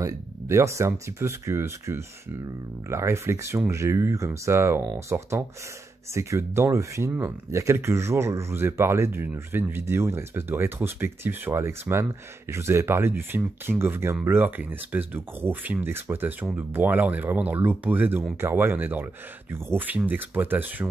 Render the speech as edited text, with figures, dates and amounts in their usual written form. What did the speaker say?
D'ailleurs, c'est un petit peu la réflexion que j'ai eue comme ça en sortant, c'est que dans le film, il y a quelques jours, je vous ai parlé je fais une vidéo, une espèce de rétrospective sur Alex Mann, et je vous avais parlé du film King of Gambler, qui est une espèce de gros film d'exploitation de bourrin. Là, on est vraiment dans l'opposé de Wong Kar-wai, on est dans du gros film d'exploitation.